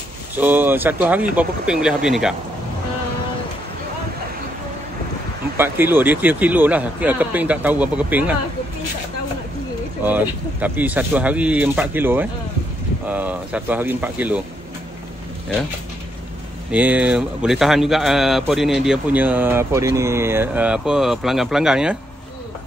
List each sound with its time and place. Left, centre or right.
0.4 s speech: centre
5.6 s speech: centre
10.0 s speech: centre
16.7 s speech: centre